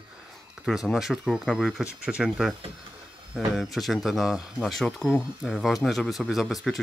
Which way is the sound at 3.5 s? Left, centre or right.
Centre.